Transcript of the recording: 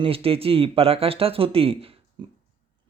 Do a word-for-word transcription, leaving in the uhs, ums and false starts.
निष्ठेची पराकाष्ठाच होती.